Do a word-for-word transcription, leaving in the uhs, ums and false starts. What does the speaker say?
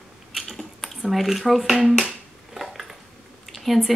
Some ibuprofen, hand